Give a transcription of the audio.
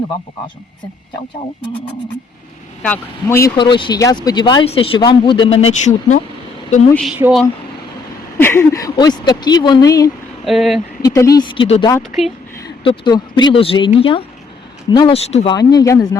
Вам покажу. Все, чау-чау. Так, мої хороші, я сподіваюся, що вам буде мене чутно, тому що ось такі вони італійські додатки, тобто приложення, налаштування, я не знаю.